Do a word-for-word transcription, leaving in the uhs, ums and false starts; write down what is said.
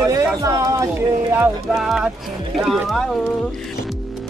Eré làwa ṣe, a ò bá tìjà wá o.